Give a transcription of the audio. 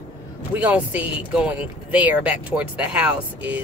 We gonna see going there back towards the house is.